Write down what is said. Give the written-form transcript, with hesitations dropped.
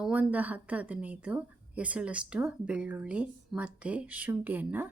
ಒಂದು 10-15 ಎಸಳಷ್ಟು ಬೆಳ್ಳುಳ್ಳಿ ಮತ್ತು ಶುಂಠಿಯನ್ನು.